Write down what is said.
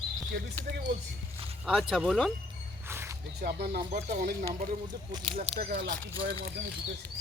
KBC থেকে বলছি। আচ্ছা, বলুন। বলছি আপনার নাম্বারটা অনেক নাম্বারের মধ্যে 25 লাখ টাকা লাকি ড্রয়ের মাধ্যমে জিতেছে।